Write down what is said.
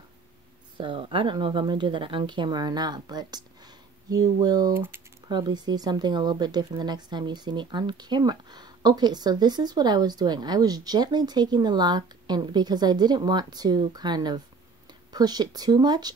So I don't know if I'm going to do that on camera or not, but you will probably see something a little bit different the next time you see me on camera. Okay, so this is what I was doing. I was gently taking the lock, and because I didn't want to kind of push it too much.